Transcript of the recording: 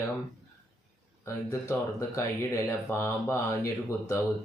ഇത് തുറന്ന് കൈയിടല, പാമ്പ് ആഞ്ഞൊരു കുത്താ.